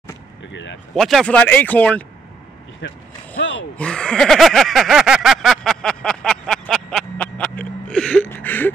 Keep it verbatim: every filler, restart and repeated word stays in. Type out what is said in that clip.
You'll hear that. Watch out for that acorn. Yeah. Oh!